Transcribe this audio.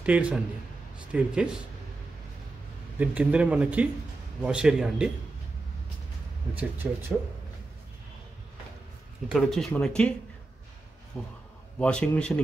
Stairs అండి, stair case. దీని కిందనే మనకి వాష్ ఏరియా అండి, మీరు చెక్ చేయొచ్చు. ఇక్కడ వచ్చేసి మనకి వాషింగ్ మిషన్.